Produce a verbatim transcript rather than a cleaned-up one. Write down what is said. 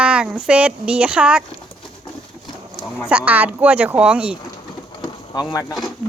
างเสร็จดีคัก ของมัก สะอาดกว่าเจ้าของอีก ของมักเนาะ